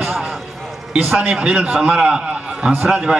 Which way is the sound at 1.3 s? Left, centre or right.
Right.